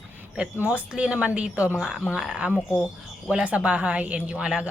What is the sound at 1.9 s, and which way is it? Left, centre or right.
Speech, centre.